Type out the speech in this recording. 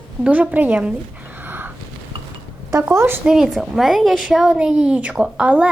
Дуже приємний. Також, дивіться, у мене є ще одне яєчко, але